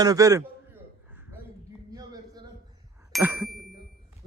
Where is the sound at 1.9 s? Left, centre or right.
Centre.